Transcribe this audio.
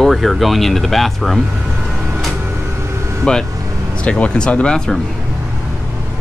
Door here going into the bathroom. But let's take a look inside the bathroom.